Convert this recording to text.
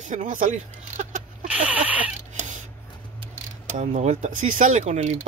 Se no va a salir. Está dando vuelta. Sí sale con el impacto.